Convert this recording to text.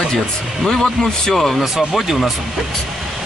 Молодец. Ну и вот мы все на свободе у нас.